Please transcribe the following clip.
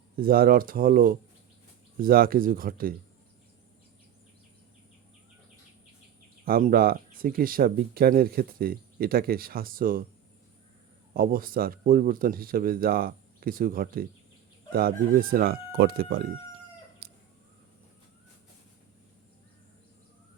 যার অর্থ হলো যা কিছু ঘটে। আমরা চিকিৎসা বিজ্ঞানের ক্ষেত্রে এটাকে স্বাস্থ্য অবস্থার পরিবর্তন হিসেবে যা কিছু ঘটে তা বিবেচনা করতে পারি।